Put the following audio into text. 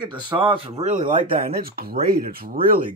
Get the sauce, I really like that, and it's great. It's really